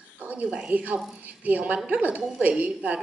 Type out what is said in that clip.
Có như vậy hay không? Thì Hồng Ánh rất là thú vị và.